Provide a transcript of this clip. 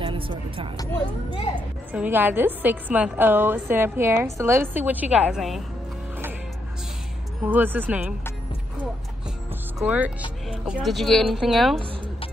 Dinosaur at the time. So we got this 6-month-old sitting up here. So let's see what you guys name. What was his name? Scorch. Scorch. Did you get anything else?